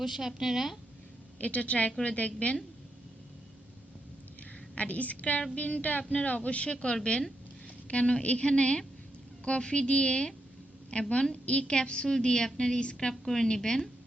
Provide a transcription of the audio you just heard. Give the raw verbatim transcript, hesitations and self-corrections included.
অবশ্যই আপনারা এটা ট্রাই করে দেখবেন। আর স্ক্রাবিংটা আপনারা অবশ্যই করবেন, কেন এখানে কফি দিয়ে এবং ই ক্যাপসুল দিয়ে আপনারা স্ক্রাব করে নেবেন।